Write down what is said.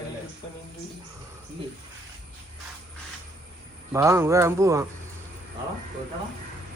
വാ, നമുക്ക് വേഗം പോവാം.